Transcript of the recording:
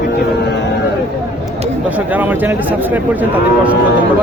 বিক্রি হবে। দর্শক, যারা আমার চ্যানেলটি সাবস্ক্রাইব করেছেন তাদেরকে অসংখ্য ধন্যবাদ।